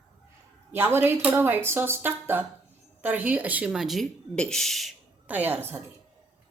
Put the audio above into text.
यावरही थोडं white sauce टाकतात. तर ही अशी माझी डिश तयार झाली.